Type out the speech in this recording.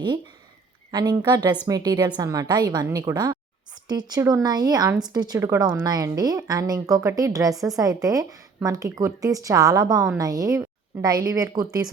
And ఇంకా dress materials అనమాట. ఇవన్నీ కూడా స్టిచ్డ్ ఉన్నాయి, అన్స్టిచ్డ్ కూడా ఉన్నాయండి. అండ్ ఇంకొకటి డ్రెస్సెస్ అయితే మనకి కుర్తీస్ చాలా బాగున్నాయి. Daily wear kurtis.